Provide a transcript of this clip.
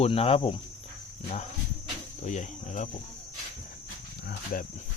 นะครับผม นะ ตัวใหญ่นะครับผม นะแบบ